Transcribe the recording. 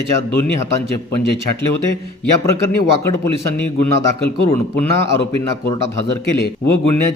दोन्ही हातांचे पंजे छाटले होते. या प्रकरणी वाकड पोलिसांनी गुन्हा दाखल करून पुन्हा आरोपींना कोर्टात हजर केले व गुन्ह्याची.